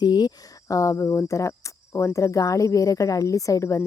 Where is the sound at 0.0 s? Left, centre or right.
Left.